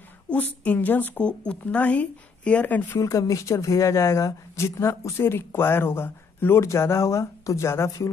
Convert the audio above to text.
उस इंजन्स को उतना ही air and fuel का मिक्सचर भेजा जाएगा जितना उसे रिक्वायर होगा। लोड ज़्यादा होगा तो ज़्यादा फ्यूल।